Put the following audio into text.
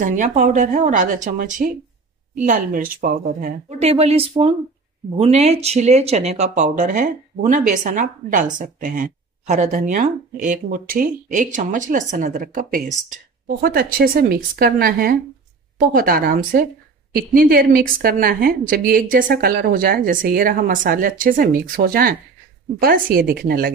धनिया पाउडर है और आधा चम्मच ही लाल मिर्च पाउडर है। 2 टेबल स्पून भुने छिले चने का पाउडर है, भुना बेसन आप डाल सकते हैं। हरा धनिया 1 मुट्ठी, 1 चम्मच लहसुन अदरक का पेस्ट। बहुत अच्छे से मिक्स करना है, बहुत आराम से इतनी देर मिक्स करना है जब ये एक जैसा कलर हो जाए, जैसे ये रहा मसाले अच्छे से मिक्स हो जाएं, बस ये दिखने लगे।